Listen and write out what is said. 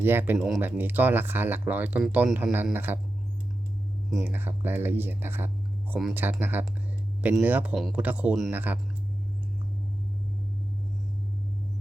แยกเป็นองค์แบบนี้ก็ราคาหลักร้อยต้นๆเท่านั้นนะครับ นี่นะครับรายละเอียดนะครับ คมชัดนะครับ เป็นเนื้อผงพุทธคุณนะครับ